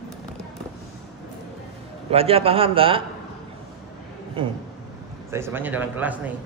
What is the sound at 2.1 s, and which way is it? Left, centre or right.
Speech, centre.